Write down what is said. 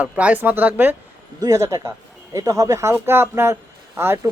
Price মাত্র থাকবে 2000 টাকা। এটা হবে হালকা আপনার একটু।